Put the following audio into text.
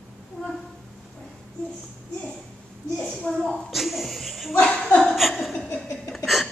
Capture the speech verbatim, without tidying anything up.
One. Yes, yes, yes, one more. Yes. One.